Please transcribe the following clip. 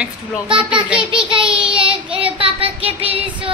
Next vlog में। पापा के भी गई, पापा के भी।